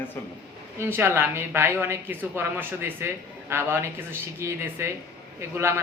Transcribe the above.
চলবেন। ইনশাল্লাহ আমি ভাই অনেক কিছু পরামর্শ দিয়েছে, আবার অনেক কিছু শিখিয়ে দিয়েছে, এগুলো আমার।